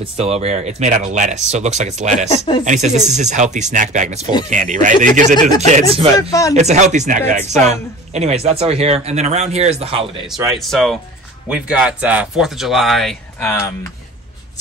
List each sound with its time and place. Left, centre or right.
0.0 s speech: right
2.2 s speech: left
2.6 s speech: right
10.6 s speech: centre